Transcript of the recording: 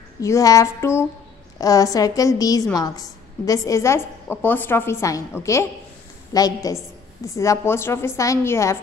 You have to circle these marks. This is a apostrophe sign, okay, like this. This is apostrophe sign. You have